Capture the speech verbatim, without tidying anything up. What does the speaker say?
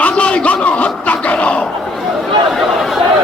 গাজায় গণহত্যা কেন?